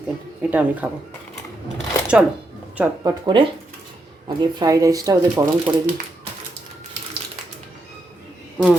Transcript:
এটা আমি খাবো। চলো চটপট করে আগে ফ্রাইড রাইসটা ওদের গরম করে দিই।